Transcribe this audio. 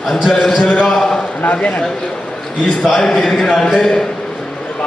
అంచెలంచెలుగా ఈ స్థాయికి ఎదిగిన అంటే.